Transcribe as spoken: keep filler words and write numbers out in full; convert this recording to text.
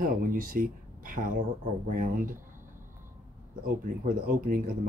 When you see pallor around the opening, where the opening of the